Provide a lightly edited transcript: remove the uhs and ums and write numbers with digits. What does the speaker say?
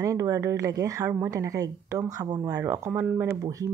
দৌৰা দৌৰি লাগে আৰু মই তেনেকৈ একদম খাব নোৱাৰোঁ। অকণমান মানে বহি।